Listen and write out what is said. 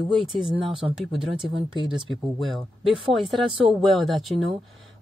The way it is now, some people don't even pay those people well. Before, it started so well that, you know,